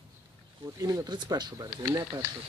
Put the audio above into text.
От іменно 31 березня, не 1.